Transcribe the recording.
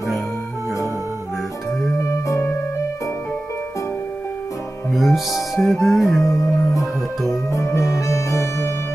流れてむせぶような鳩は。